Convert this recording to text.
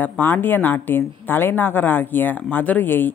பாண்டிய நாட்டின் தலைநகராகிய மதுரையை.